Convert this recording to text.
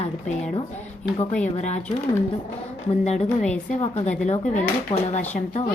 ఆగిపోయాడు. ఇంకొక యువరాజు ముందడుగు వేసి ఒక గదిలోకి వెళ్ళి పూలవర్షంతో.